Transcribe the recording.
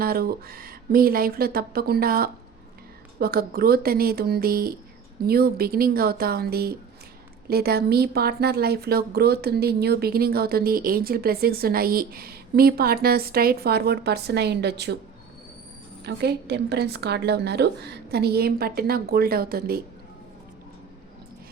మీ లైఫ్లో తప్పకుండా ఒక గ్రోత్ అనేది ఉంది, న్యూ బిగినింగ్ అవుతూ ఉంది. లేదా మీ పార్ట్నర్ లైఫ్లో గ్రోత్ ఉంది, న్యూ బిగినింగ్ అవుతుంది, ఏంజిల్ బ్లెస్సింగ్స్ ఉన్నాయి. మీ partner straight forward person అయి ఉండొచ్చు. ఓకే, టెంపరెన్స్ కార్డ్లో ఉన్నారు. తను ఏం పట్టినా గోల్డ్ అవుతుంది.